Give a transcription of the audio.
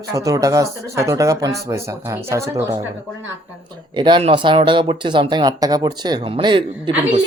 17 টাকা, 17 টাকা 50 পয়সা, হ্যাঁ, 17.5 টাকা করে। করে না 8 টাকা করে? এটা 9.5 টাকা পড়ছে, সামটাইম 8 টাকা পড়ছে, এরকম মানে ডিপেন্ড করছে।